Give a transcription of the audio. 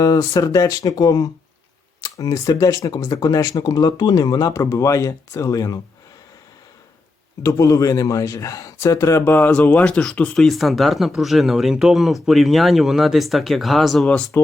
Сердечником, не сердечником, з наконечником латунним, вона пробиває цеглину. До половини майже. Це треба зауважити, що тут стоїть стандартна пружина. Орієнтовно в порівнянні вона десь так як газова.